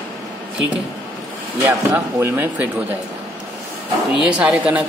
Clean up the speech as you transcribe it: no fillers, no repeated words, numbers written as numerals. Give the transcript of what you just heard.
ठीक है, ये आपका होल में फिट हो जाएगा। तो ये सारे कनेक्शन।